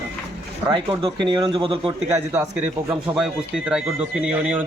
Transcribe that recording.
রায়কোট দক্ষিণ ইউনিয়ন যুবদল কর্তৃক আয়োজিত আজকের এই প্রোগ্রাম সভায় উপস্থিত রায়কোট দক্ষিণ ইউনিয়ন।